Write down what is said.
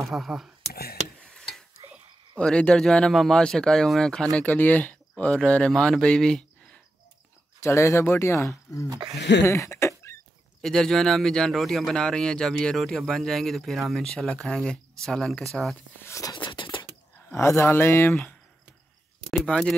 हाँ। और इधर जो है ना मामा आशिक आए हुए हैं खाने के लिए, और रहमान भाई भी चढ़े से बोटियाँ। इधर जो है ना अम्मी जान रोटियां बना रही हैं, जब ये रोटियां बन जाएंगी तो फिर हम इंशाल्लाह खाएंगे सालन के साथ। आज़ालिम भांजी।